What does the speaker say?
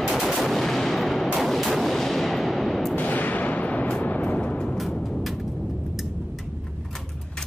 (no speech)